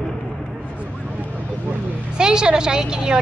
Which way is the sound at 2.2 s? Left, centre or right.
Centre.